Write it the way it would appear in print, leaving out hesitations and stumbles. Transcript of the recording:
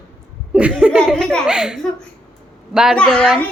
ગરમી થાય. બહાર જવાનું.